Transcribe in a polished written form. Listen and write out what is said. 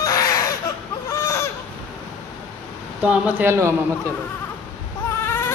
توهان مٿي هلو، امان مٿي هلو.